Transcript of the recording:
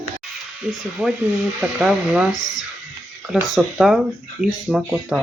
І сьогодні така в нас красота і смакота.